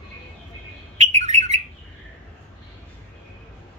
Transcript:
(no speech)